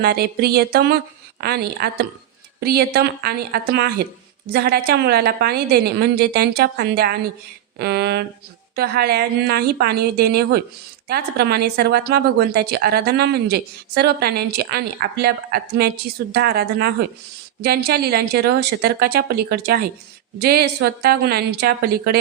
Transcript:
करणारे प्रियतम आणि आत्मा आहेत. झाडाच्या मुळाला पाणी देणे म्हणजे त्यांच्या फांद्या आणि टहाळ्यांनाही पाणी देणे होय. त्याचप्रमाणे सर्वात्मा भगवंताची आराधना म्हणजे सर्व प्राण्यांची आणि आपल्या आत्म्याची सुद्धा आराधना होय. ज्यांच्या लीलांचे रहस्य तर्काच्या पलीकडचे आहे, जे स्वतः गुणांच्या पलीकडे.